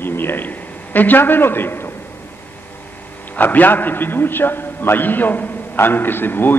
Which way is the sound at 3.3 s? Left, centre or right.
Left.